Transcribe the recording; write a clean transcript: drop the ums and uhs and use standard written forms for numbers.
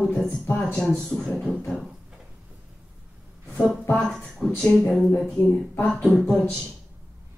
Caută-ți pacea în sufletul tău. Fă pact cu cei de lângă tine, pactul păcii.